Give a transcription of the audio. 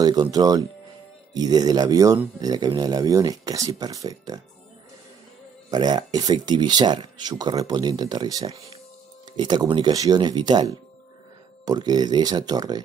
De control y desde el avión, desde la cabina del avión, es casi perfecta para efectivizar su correspondiente aterrizaje. Esta comunicación es vital porque desde esa torre